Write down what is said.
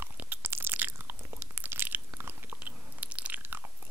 (no speech)